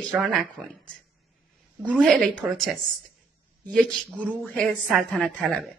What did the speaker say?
تکرار نکنید. گروه LA Protest یک گروه سلطنت طلبه.